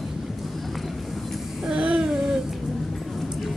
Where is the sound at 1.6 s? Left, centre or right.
Centre.